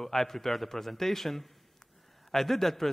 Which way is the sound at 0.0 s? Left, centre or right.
Centre.